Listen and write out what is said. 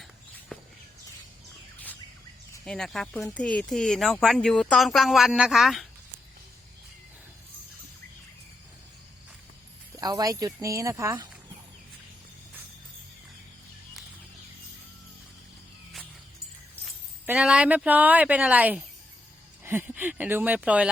นี่นะคะ พื้นที่ที่น้องขวัญอยู่ตอนกลางวันนะคะ เอาไว้จุดนี้นะคะ เป็นอะไรแม่พลอยเป็นอะไร ดูแม่พลอย